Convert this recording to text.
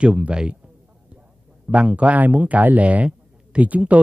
trùm vậy. Bằng có ai muốn cãi lẽ thì chúng tôi.